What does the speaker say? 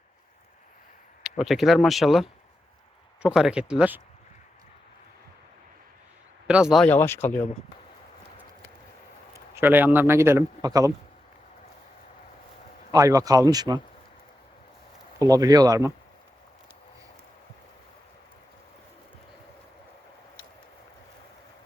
Ötekiler maşallah çok hareketliler. Biraz daha yavaş kalıyor bu. Şöyle yanlarına gidelim bakalım. Ayva kalmış mı? Bulabiliyorlar mı?